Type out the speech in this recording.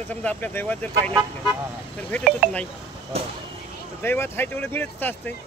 समजा आपल्या दैवात जर काही नसलं तर भेटतच नाही. तर दैवात आहे तेवढं मिळतच असतंय.